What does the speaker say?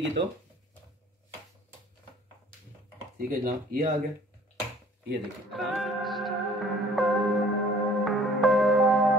तो ठीक है जनाब, ये आ गया, ये देखिए।